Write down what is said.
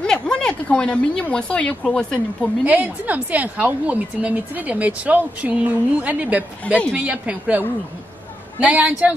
Me wɔn a ɛkeka wɔn na menyim wɔn sɛ ɔyɛ kuro wɔ sɛ nimpo menim wɔn. Enti na mesɛ nha wo ho wɔ me ti na me tiri deɛ mekyerɛ wo twe mu ne bɛtene yɛ pɛn koraa wonhu. Na yɛankyɛ.